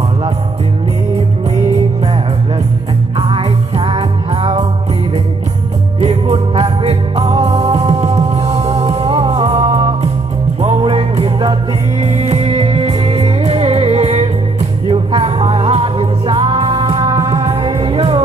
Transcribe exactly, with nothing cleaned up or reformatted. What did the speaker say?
Love, believe me, fabulous, and I can't help feeling he could have it all. Rolling in the deep, you have my heart inside you.